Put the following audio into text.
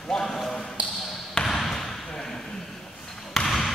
1.